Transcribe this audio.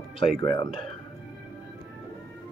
Playground.